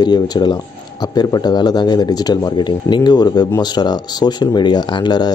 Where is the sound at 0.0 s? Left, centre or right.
Centre.